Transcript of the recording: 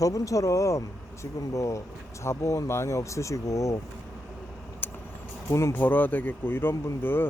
저분처럼 지금 뭐 자본 많이 없으시고 돈은 벌어야 되겠고 이런 분들.